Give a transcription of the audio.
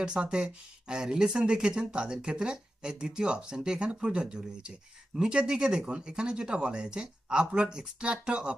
সাথে রিলেশন দেখেছেন, তাদের ক্ষেত্রে এই দ্বিতীয় অপশানটি এখানে প্রযোজ্য রয়েছে। নিচের দিকে দেখুন, এখানে যেটা বলা হয়েছে, upload extract of.